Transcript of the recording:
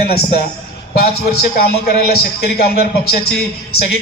नसता. 5 वर्ष कामं करायला शेतकरी कामगार पक्षाची सगळी.